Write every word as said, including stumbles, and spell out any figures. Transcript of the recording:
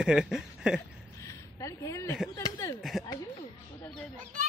पहले खेल ले, उधर उधर आशु उधर दे दे।